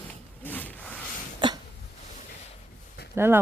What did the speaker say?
แล้วเรา